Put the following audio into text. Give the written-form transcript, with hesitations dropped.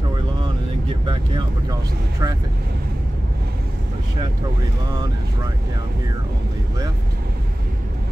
Elan and then get back out because of the traffic. But Chateau Elan is right down here on the left.